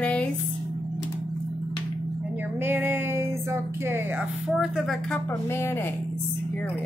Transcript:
Mayonnaise. And your mayonnaise, okay, 1/4 of a cup of mayonnaise. Here we